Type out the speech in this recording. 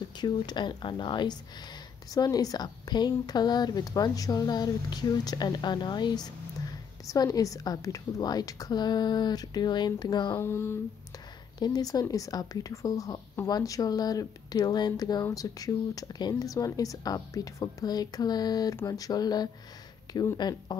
So cute and a nice. This one is a pink color with one shoulder with cute and a nice. This one is a beautiful white color length gown. Again, this one is a beautiful one shoulder length gown, so cute. Again, this one is a beautiful black color, one shoulder, cute and